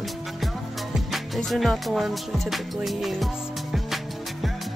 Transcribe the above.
These are not the ones we typically use.